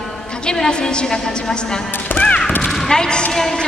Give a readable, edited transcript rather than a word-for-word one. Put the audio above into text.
竹村選手が勝ちました。第1試合。